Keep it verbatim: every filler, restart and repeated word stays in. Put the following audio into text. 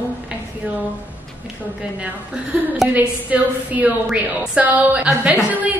I feel I feel good now. Do they still feel real? So eventually